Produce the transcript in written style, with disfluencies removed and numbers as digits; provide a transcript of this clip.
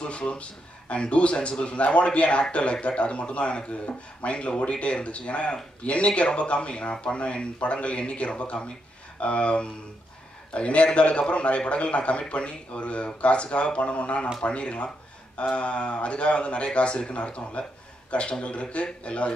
Films and do sensible films. I want be an actor like that. அது மட்டும் தான் எனக்கு மைண்டில் ஓடிட்டே இருந்துச்சு. ஏன்னா எண்ணிக்கை ரொம்ப கம்மி, நான் பண்ண என் படங்கள் எண்ணிக்கை ரொம்ப கம்மி. என்ன இருந்தாலுக்கு அப்புறம் நிறைய படங்கள் நான் கமிட் பண்ணி ஒரு காசுக்காக பண்ணணும்னா நான் பண்ணியிருக்கலாம். அதுக்காக வந்து நிறைய காசு இருக்குன்னு அர்த்தம் இல்லை, கஷ்டங்கள் இருக்குது எல்லா.